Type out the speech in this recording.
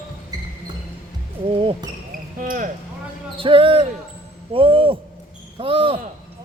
5, 8, 7, 5, 4.